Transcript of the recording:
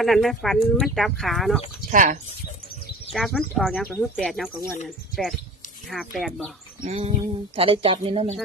นั้นแม่ฝันมันจับขาเนาะ ค่ะ จับมันออกหยังก็คือแปดหยังก็งวดนั้น858บ่ อืมถ้าได้จับนี่เนาะแม่